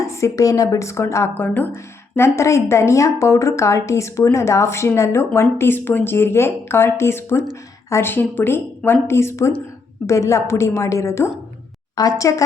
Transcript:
ಸಿಪ್ಪೆಯನ್ನು ಬಿಡಿಸ್ಕೊಂಡು ಹಾಕ್ಕೊಂಡು, ನಂತರ ಈ ಧನಿಯಾ powder 1/4 tea spoon, ಅದು optional. 1 tea spoon ಜೀರಿಗೆ, 1/4 ಟೀ ಸ್ಪೂನ್ ಅರಿಶಿನ ಪುಡಿ, 1 ಟೀ ಸ್ಪೂನ್ ಬೆಲ್ಲ ಪುಡಿ ಮಾಡಿರೋದು. ಅಚ್ಚ.